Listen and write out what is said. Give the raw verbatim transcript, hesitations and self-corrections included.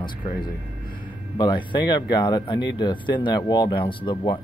That's crazy. But I think I've got it. I need to thin that wall down so the